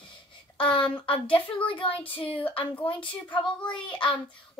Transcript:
I'm going to probably